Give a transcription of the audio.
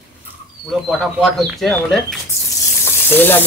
পুরো পটাপট হচ্ছে আমাদের তেল।